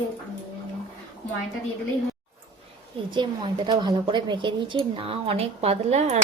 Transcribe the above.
ময়নটা দিয়ে দিলেই হয়। এই যে ময়দাটা ভালো করে মেখে দিয়েছি, না অনেক পাতলা আর।